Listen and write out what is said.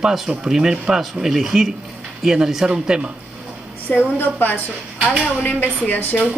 Primer paso, elegir y analizar un tema. Segundo paso, haga una investigación.